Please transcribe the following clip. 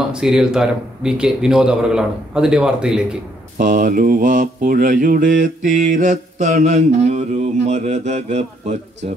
Serial താരം VK Vinod അവറുകളാണ്. അതിന്റെ വാർത്തയിലേക്ക്. ആലുവ പുഴയുടെ തീരത്തണഞ്ഞൊരു മരതക പച്ച.